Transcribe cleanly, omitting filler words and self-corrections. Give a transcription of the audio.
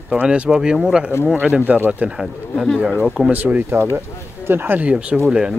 طبعا الأسباب هي مو علم ذره تنحل، يعني اكو مسؤول يتابع تنحل هي بسهولة يعني.